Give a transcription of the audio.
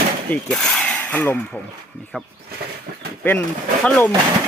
ที่เก็บพัดลมผมนี่ครับ เป็นพัดลม